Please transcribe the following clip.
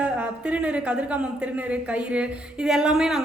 திருநீறு, கதிர்காமம் திருநீறு, கயிறு, இது எல்லாமே நாங்கள்.